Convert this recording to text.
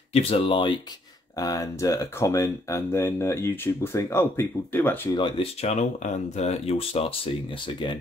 Give us a like and a comment, and then YouTube will think, oh, people do actually like this channel, and you'll start seeing us again.